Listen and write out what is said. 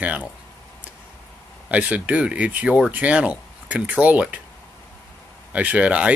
Channel. I said, dude, it's your channel. Control it. I said, I